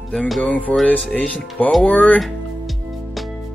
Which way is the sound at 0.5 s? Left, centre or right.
Left.